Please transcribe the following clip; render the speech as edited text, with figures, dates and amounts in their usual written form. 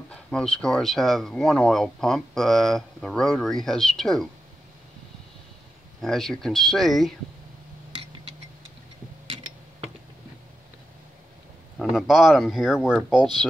Most cars have one oil pump. The rotary has two. As you can see, on the bottom here where it bolts